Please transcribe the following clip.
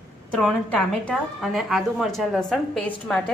3 ટામેટાં અને આદુ મરચાં લસણ પેસ્ટ માટે.